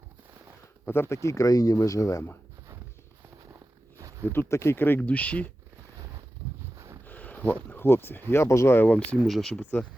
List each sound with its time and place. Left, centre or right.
0.9 s speech: left
4.3 s speech: left
4.9 s speech: left
6.7 s a sound: right
7.0 s a sound: left
7.7 s speech: left
9.2 s speech: centre